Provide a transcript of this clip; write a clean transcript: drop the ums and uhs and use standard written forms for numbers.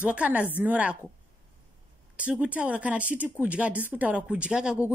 Kana zino rako. Tiri kutaura kana tichiti kudya, hatisi kutaura kudya kako.